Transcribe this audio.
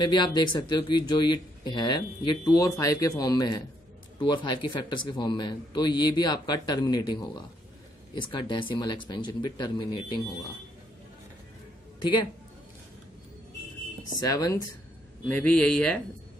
में भी आप देख सकते हो कि जो ये है ये 2 और 5 के फॉर्म में है, 2 और 5 के फैक्टर्स के फॉर्म में है, तो ये भी आपका टर्मिनेटिंग होगा, इसका डेसिमल एक्सपेंशन भी टर्मिनेटिंग होगा। ठीक है, सेवन्थ में भी यही है।